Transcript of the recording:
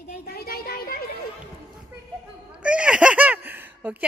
Dai, dai, dai, dai, dai, dai. Ok.